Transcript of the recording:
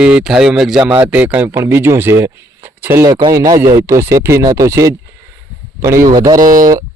થાયોમેક્ઝામ આ તે કંઈ પણ બીજું છે, છેલ્લે કંઈ ના જાય તો સેફીના તો છે જ, પણ એ વધારે.